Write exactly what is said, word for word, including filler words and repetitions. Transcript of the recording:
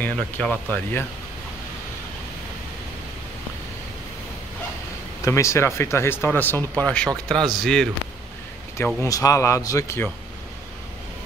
Aqui a lataria. Também será feita a restauração do para-choque traseiro, que tem alguns ralados aqui, ó.